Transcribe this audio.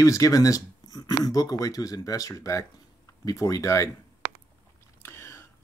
He was giving this book away to his investors back before he died.